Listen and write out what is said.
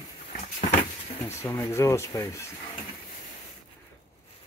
And some exhaust paste.